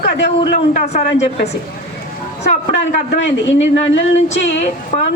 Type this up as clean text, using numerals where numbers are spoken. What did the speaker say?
అదే ఊర్లో ఉంటా సార్ అని చెప్పేసి. సో అప్పుడు ఆయనకు అర్థమైంది, ఇన్ని నెలల నుంచి.